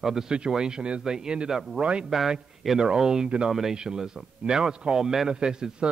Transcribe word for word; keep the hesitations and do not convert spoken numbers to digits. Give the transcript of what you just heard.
Of the situation is they ended up right back in their own denominationalism. Now it's called Manifested Sons.